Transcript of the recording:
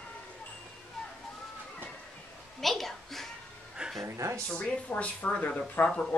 Mango. Very nice. To reinforce further the proper